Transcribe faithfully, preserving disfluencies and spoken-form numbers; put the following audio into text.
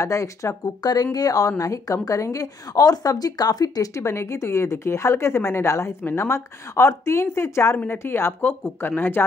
ज़्यादा extra cook करेंगे और ना ही कम करेंगे और सब्जी काफ़ी टेस्टी बनेगी। तो ये देखिए हल्के से मैंने डाला है इसमें नमक और तीन से चार मिनट ही आपको कुक करना है।